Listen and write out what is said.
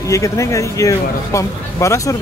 ये कितने का है ये पंप? 1200 रुपये।